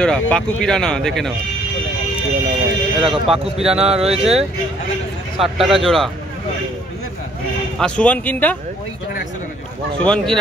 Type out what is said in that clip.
জোড়া পাকু পিরানা দেখে নাও, এই দেখো পাকু পিরানা রয়েছে 60 টাকা জোড়া। আর সুবান কিনটা? সুবান কিন।